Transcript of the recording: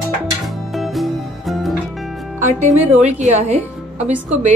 आटे में रोल किया है। अब इसको बेल।